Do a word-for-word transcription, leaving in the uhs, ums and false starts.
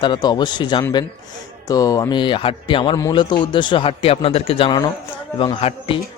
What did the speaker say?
তারা তো অবশ্যই জানবেন। তো আমি হাটটি, আমার মূলত উদ্দেশ্য হাটটি আপনাদেরকে জানানো এবং হাটটি।